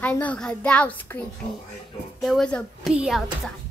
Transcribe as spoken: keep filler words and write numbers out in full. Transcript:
I know, 'cause that was creepy. There was a bee outside.